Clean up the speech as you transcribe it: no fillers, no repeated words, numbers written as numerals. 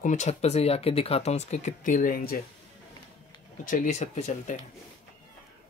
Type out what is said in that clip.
आपको मैं छत पर से जाके दिखाता हूँ उसकी कितनी रेंज है। तो चलिए छत पे चलते हैं।